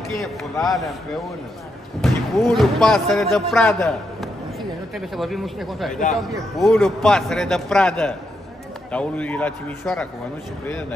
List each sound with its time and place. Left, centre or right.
0.2 s a man's voice: centre
2.0 s a man's voice: centre